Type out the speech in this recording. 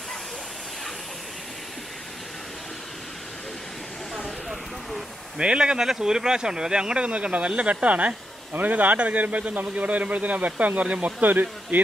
മേളിലൊക്കെ നല്ല സൂര്യപ്രകാശം ഉണ്ട്. അതെ, അങ്ങോട്ടൊക്കെ നോക്കണ്ട, നല്ല വെട്ടമാണേ. നമ്മളിങ്ങനെ താട്ടിറങ്ങി വരുമ്പോഴത്തേനും നമുക്ക് ഇവിടെ വരുമ്പോഴത്തേനും ആ വെട്ടം അങ്ങ് കുറഞ്ഞ് മൊത്തം ഒരു ഈ